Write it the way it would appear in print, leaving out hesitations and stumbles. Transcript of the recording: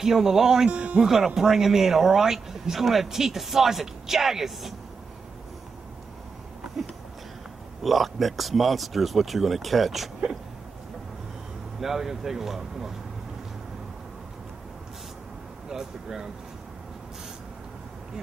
On the line, we're gonna bring him in, all right? He's gonna have teeth the size of Jaggers. Loch Ness Monster is what you're going to catch. Now they're gonna take a while. Come on. No, that's the ground.